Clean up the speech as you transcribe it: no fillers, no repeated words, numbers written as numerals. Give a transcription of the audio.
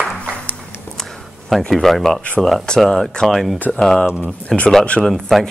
Thank you very much for that kind introduction, and thank